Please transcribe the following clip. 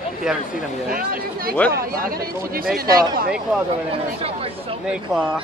If you haven't seen him yet. What? Nightclaw. Nightclaw's over there. Nightclaw.